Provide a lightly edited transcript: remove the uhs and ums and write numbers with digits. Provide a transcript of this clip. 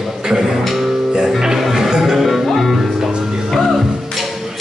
Cunningham. Yeah.